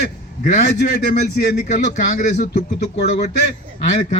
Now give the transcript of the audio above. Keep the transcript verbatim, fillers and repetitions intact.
Graduate MLC ఎన్నికల్లో కాంగ్రెస్ తుక్కు తుక్కు ఓడగొట్టే ఆయన.